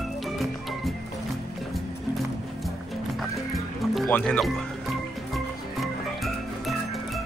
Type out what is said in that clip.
往前走吧。